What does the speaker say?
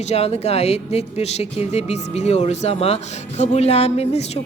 Gayet net bir şekilde biz biliyoruz ama kabullenmemiz çok